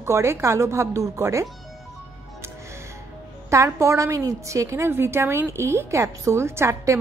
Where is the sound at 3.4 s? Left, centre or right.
Right.